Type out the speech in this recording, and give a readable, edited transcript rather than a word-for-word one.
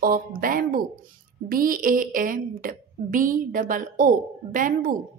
Of bamboo. BAMBOO, bamboo.